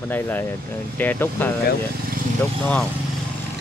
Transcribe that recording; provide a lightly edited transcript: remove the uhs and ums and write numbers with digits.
Bên đây là tre trúc hay là trúc đúng không?